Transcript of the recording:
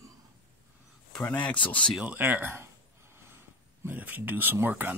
Front axle seal there. Might have to do some work on